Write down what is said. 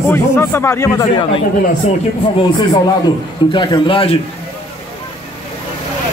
Em Santa Maria Madalena. A população aqui, por favor, vocês ao lado do Craque Andrade.